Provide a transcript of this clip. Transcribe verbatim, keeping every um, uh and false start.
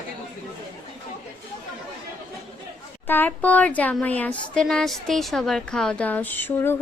তারপর জামাই আসতে না আসতেই সবার খাওয়া দাওয়া শুরু।